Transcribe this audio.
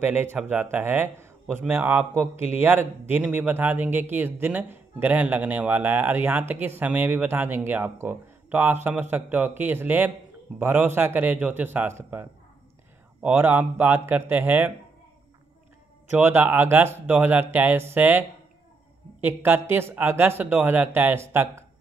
पहले छप जाता है, उसमें आपको क्लियर दिन भी बता देंगे कि इस दिन ग्रहण लगने वाला है और यहाँ तक कि समय भी बता देंगे आपको। तो आप समझ सकते हो कि इसलिए भरोसा करें ज्योतिष शास्त्र पर। और आप बात करते हैं 14 अगस्त 2023 से 31 अगस्त 2023 तक।